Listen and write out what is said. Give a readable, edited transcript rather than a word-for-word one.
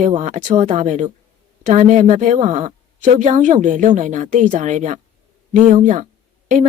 ဝါအချောသားပဲလို့ဒါပေမဲ့မဖဲဝါကရုပ်ပြောင်းရုပ်လဲလုံနိုင်တာသိကြတယ်ဗျ။နေအောင်ဗျအိမ်မ